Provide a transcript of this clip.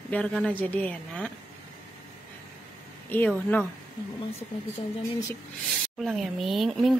Biarkan aja dia ya, nak. Iyo, no. Masuk lagi, jangan-jangan ini sih. Pulang ya, Ming. Ming.